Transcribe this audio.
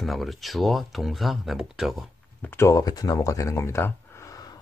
베트남어로 주어, 동사, 그다음에 목적어. 목적어가 베트남어가 되는 겁니다.